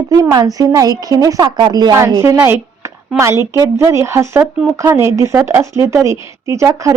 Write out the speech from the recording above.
मानसी नाईक हिने साकारली आहे. मानसी नाईक मालिकेत जरी हसतमुखाने दिसत असली तरी तिच्या खऱ्या.